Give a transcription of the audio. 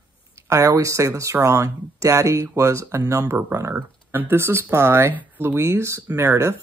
I always say this wrong. Daddy Was a Number Runner. And this is by Louise Meredith.